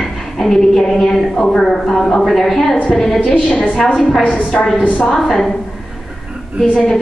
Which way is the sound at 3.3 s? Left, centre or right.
Left.